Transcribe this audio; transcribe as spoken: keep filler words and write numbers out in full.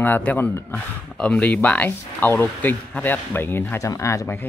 Test con âm ly bãi Audio King hát ét bảy nghìn hai trăm A cho quý khách.